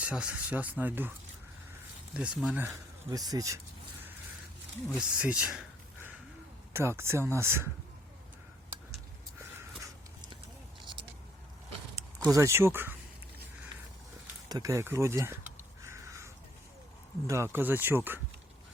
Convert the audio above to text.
Сейчас найду. Десь в мене висить. Висить. Так, це у нас козачок. Таке як вроді. Да, козачок.